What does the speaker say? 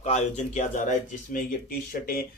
का आयोजन किया जा रहा है, जिसमें ये टी शर्टें।